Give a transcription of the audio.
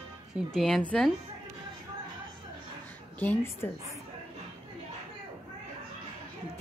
You dancing? Gangsters.